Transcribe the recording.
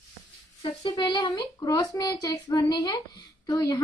सबसे पहले हमें क्रॉस में चेक्स भरने हैं, तो यहाँ।